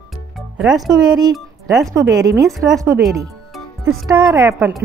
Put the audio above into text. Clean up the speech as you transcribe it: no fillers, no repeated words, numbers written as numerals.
Raspberry. Raspberry means raspberry. Star apple.